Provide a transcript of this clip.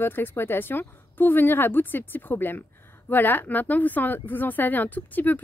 Votre exploitation pour venir à bout de ces petits problèmes. Voilà, maintenant vous en savez un tout petit peu plus.